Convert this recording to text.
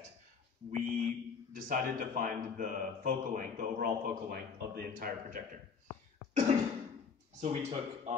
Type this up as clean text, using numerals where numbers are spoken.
We decided to find the focal length, the overall focal length of the entire projector. So we took